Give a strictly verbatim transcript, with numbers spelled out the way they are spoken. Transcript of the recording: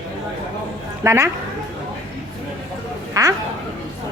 Nana? Ha?